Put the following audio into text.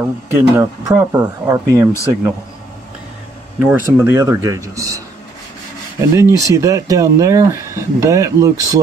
Getting a proper RPM signal, nor some of the other gauges. And then you see that down there, that looks